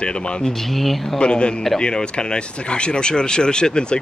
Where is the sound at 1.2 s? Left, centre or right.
Left.